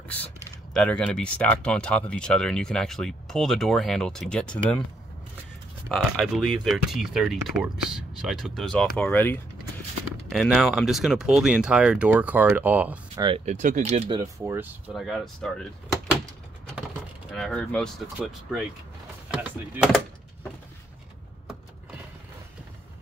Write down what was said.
That are going to be stacked on top of each other, and you can actually pull the door handle to get to them. I believe they're T30 Torx, so I took those off already. And now I'm just going to pull the entire door card off. All right, it took a good bit of force, but I got it started. And I heard most of the clips break as they do.